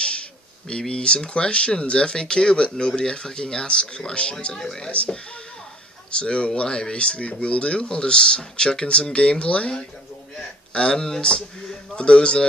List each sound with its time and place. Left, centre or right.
0.0 s speech: centre
4.9 s speech: left